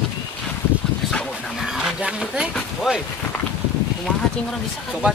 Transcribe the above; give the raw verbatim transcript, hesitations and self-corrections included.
Geus bangun nama jang teh. Woi, Kumaha cing urang bisa kan? Coba.